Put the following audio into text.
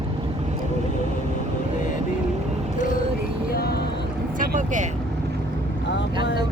চাপাকে। আমায়।